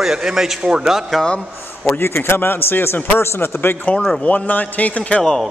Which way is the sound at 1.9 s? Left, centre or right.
Left.